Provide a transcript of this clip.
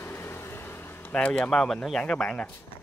Đây bây giờ bao mình hướng dẫn các bạn nè.